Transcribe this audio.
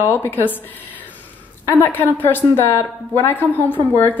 All, because I'm that kind of person that when I come home from work,